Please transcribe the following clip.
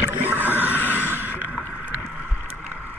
(no speech)